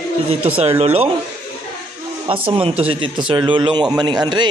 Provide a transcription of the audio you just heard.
Si Tito Sir Lolong? Asa man to si Tito Sir Lolong? Wa maning Andre.